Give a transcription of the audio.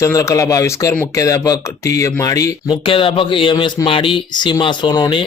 चंद्रकला बाविस्कर, मुख्याध्यापक टी. माडी, मुख्याध्यापक MS Madi, Seema Sonawane.